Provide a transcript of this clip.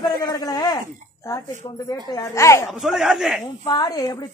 பிறந்தவர்களே காட்டை கொண்டு வேட்டையாடு. அப்ப சொல்ல யாரு? உன் பாடி எப்படி?